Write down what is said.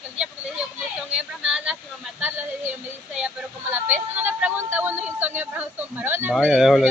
Aquel día, porque le dije, como son hembras, me da lástima matarlas, le dije, me dice ella, pero como la peste no le pregunta a uno si son hembras o son varones. Vaya, déjalo.